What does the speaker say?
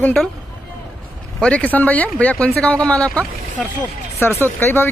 Quintal. और ये किसान भाई है, भैया कौन से गांव का माल है आपका? सरसों। सरसों। कई भाव?